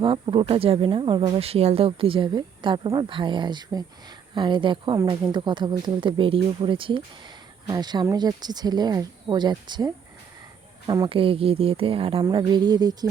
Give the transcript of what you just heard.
বাবা পুরোটা যাবে না, ওর বাবা শিয়ালদা অবধি যাবে, তারপর আমার ভাই আসবে। আর দেখো আমরা কিন্তু কথা বলতে বলতে বেরিয়েও পড়েছি। আর সামনে যাচ্ছে ছেলে আর ও যাচ্ছে আমাকে এগিয়ে দিয়েতে। আর আমরা বেরিয়ে দেখি।